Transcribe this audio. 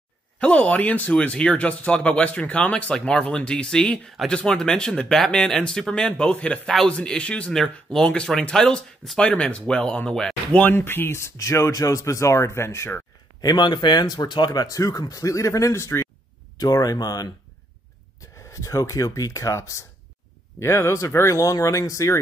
Hello, audience who is here just to talk about Western comics like Marvel and DC. I just wanted to mention that Batman and Superman both hit 1,000 issues in their longest-running titles, and Spider-Man is well on the way. One Piece, JoJo's Bizarre Adventure. Hey, manga fans, we're talking about two completely different industries. Doraemon. Tokyo Beat Cops. Yeah, those are very long-running series.